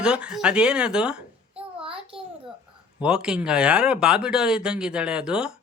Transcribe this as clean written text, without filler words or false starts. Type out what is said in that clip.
ಅದೇನದು? Walking. Walking. ಯಾರೋ Bobby doll ಇದ್ದಂಗೆ ಇದ್ದಾಳೆ ಅದು.